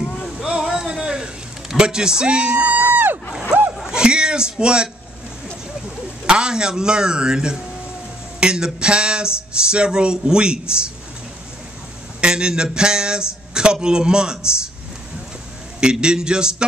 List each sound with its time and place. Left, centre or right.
0.4 s a sound: centre
2.7 s a sound: right
3.9 s a man's voice: centre
6.2 s speech: centre
12.2 s speech: centre
15.8 s speech: centre